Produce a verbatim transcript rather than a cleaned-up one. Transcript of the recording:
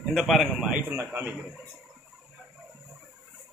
இந்த பாருங்கம்மா, ஐட்டம் நான் காமிக்கிறேன்.